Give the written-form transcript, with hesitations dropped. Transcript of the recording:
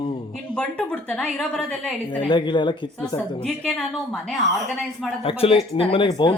ಇನ್ ಬಂಟು ಬಿಡ್ತಾನ, ಇರೋ ಬರೋದೆಲ್ಲ ಎಳಿತಾನೆ. ಎಲೆ ಗಿಲೆ ಎಲ್ಲ ಕಿತ್ ಸೊ ಸದ್ಯಕ್ಕೆ ನಾನು ಮನೆ ಆರ್ಗನೈಸ್ ಮಾಡೋದ್ರ ಆಕ್ಚುಲಿ ನಿಮ್ಮ ಮನೆಗೆ.